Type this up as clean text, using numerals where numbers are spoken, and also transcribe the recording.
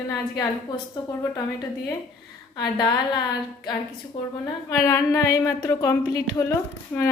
আজকে আলু পোস্ত করবো টমেটো দিয়ে, আর ডাল, আর কিছু করব না। আমার রান্না এইমাত্র কমপ্লিট হলো। আমার।